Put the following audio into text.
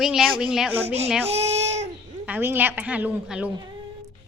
วิ่งแล้ววิ่งแล้วรถวิ่งแล้ว ไปวิ่งแล้วไปหาลุงหาลุง